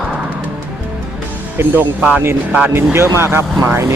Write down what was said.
เป็นดงปลานิลปลานิลเยอะมากครับ หมายนี้